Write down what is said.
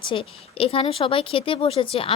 এখানে সবাই খেতে বসেছে।